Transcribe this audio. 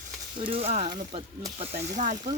ഒരു 35 40.